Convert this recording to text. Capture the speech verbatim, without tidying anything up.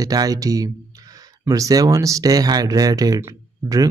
Satiety. Number seven, stay hydrated. Drink.